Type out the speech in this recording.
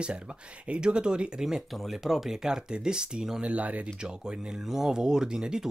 Riserva e i giocatori rimettono le proprie carte destino nell'area di gioco e nel nuovo ordine di